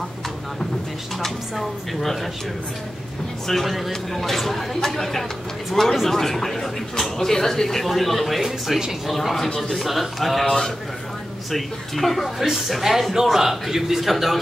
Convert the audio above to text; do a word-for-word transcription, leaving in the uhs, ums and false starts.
Remarkable amount of information about themselves and their Right. profession and So where they live and all that sort of thing. Okay. It's quite bizarre. Rory was doing that, I think, for a while. Okay, let's get this voting on the way. He was teaching. All the proxy votes get started. Uh, Okay, right, right, right. So you, do you Chris and Nora, could you please come down?